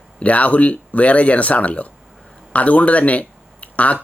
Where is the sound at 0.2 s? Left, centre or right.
Left.